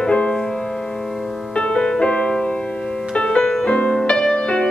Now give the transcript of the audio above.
(no speech)